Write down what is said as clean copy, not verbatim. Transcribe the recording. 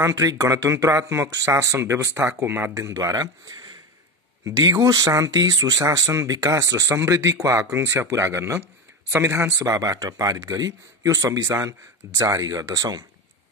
तान्त्रिक गणतन्त्रात्मक शासन व्यवस्थाको माध्यमद्वारा दिगो शान्ति, सुशासन, विकास र समृद्धिको आकांक्षा पूरा गर्न संविधान सभाबाट पारित गरी यो संविधान जारी गर्दछौं।